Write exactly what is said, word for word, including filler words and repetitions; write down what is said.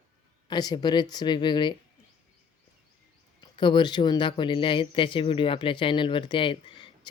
असे बरेच वेगवेगळे कवर शिवून दाखवलेले आहेत. त्याचे व्हिडिओ आपल्या चॅनलवरती आहेत.